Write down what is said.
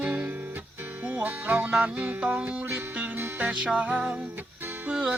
พวกเรานั้นต้องรีบตื่นแต่เช้า เพื่อ